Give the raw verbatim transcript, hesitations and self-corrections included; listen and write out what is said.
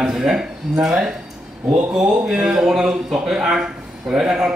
ហ្នឹងហើយ ព្រោះគោវា គោនៅស្រុកគេអាចកន្លែងណា។